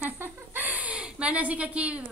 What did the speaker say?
Me van a decir que aquí